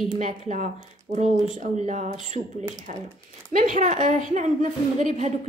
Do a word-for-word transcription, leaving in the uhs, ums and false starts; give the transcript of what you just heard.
ماكله روز أو لا soupe ولا شي حاجة. Même حنا حنا عندنا في المغرب هادوك.